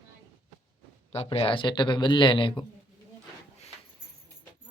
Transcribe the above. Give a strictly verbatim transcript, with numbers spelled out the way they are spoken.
તો આપણે આ સેટઅપ બદલાઈ નાખ્યું.